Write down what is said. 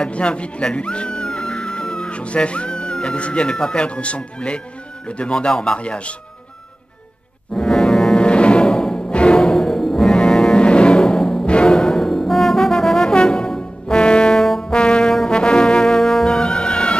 Bien vite la lutte. Joseph, bien décidé à ne pas perdre son poulet, le demanda en mariage.